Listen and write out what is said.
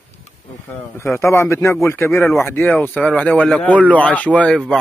الخيار. طبعا بتنقوا الكبيرة لوحديها والصغيرة لوحديها ولا كله عشوائي في بعض؟